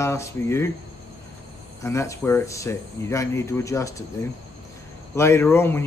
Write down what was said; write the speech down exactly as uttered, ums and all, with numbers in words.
Asks for you, and that's where it's set. You don't need to adjust it then. Later on, when